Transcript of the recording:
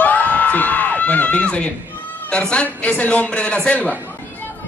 Sí, bueno, fíjense bien. Tarzán es el hombre de la selva.